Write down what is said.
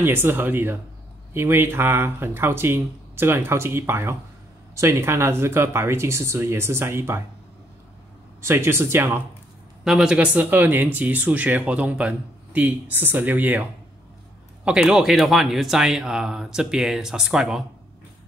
也是合理的，因为它很靠近，这个很靠近100哦，所以你看它这个百位近似值也是在100，所以就是这样哦。那么这个是二年级数学活动本第46页哦。OK，如果可以的话，你就在这边 subscribe 哦。